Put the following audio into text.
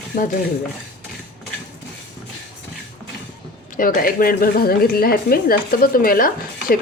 भाजून घेऊया. हे बघा, 1 मिनिटभर भाजून घेतलेले आहेत मी. जास्त पण तुम्ही याला शेक.